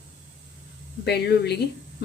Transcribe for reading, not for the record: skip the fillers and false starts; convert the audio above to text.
ಬೆಳ್ಳುಳ್ಳಿ.